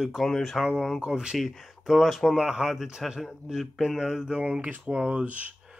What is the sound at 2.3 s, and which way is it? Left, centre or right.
Speech, centre.